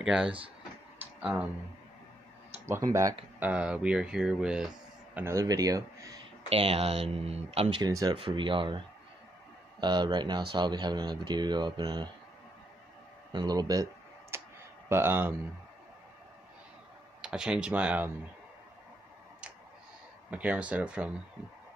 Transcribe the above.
Guys, welcome back. We are here with another video, and I'm just getting set up for VR right now, so I'll be having another video go up in a little bit. But I changed my camera setup from